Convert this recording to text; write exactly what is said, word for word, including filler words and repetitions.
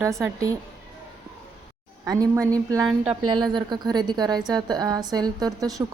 साठी. आणि मनी प्लांट आपल्याला जर का खरेदी करायचा असेल तर तो शुक्र.